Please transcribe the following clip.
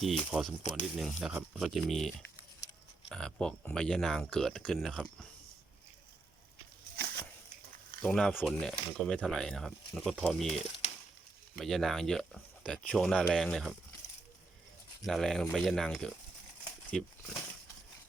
ที่พอสมควรนิดนึงนะครับ ก็จะมี พวกใบยะนางเกิดขึ้นนะครับ ตรงหน้าฝนเนี่ยมันก็ไม่เท่าไหร่นะครับ มันก็พอมี ใบยะนางเยอะ แต่ช่วงหน้าแล้งเนี่ยครับ หน้าแล้งใบยะนางจะ ที่